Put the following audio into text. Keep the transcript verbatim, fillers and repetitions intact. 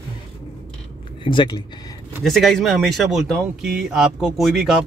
Exactly. जैसे guys मैं हमेशा बोलता हूँ कि आपको कोई भी कार।